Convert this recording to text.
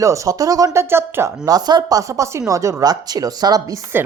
17 ঘন্টার যাত্রা। নাসার পাশাপাশি নজর রাখছিল সারা বিশ্বের।